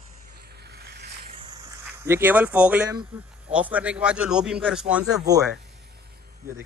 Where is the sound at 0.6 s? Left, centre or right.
Right.